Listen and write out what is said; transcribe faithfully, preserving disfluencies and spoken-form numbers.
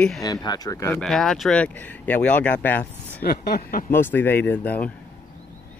And Patrick got a bath. Patrick. Yeah, we all got baths. Mostly they did, though.